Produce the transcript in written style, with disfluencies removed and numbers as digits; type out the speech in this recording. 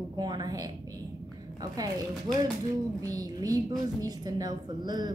Going to happen? Okay, what do the Libras need to know for love?